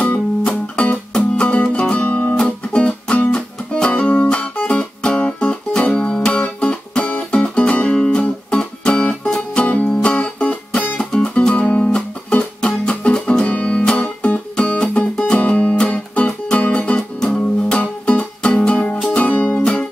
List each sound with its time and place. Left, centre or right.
0.0 s music: left
1.1 s music: centre
1.5 s music: left
2.3 s music: centre
11.0 s music: centre
11.3 s music: left
15.3 s music: left
19.0 s music: left
19.6 s music: centre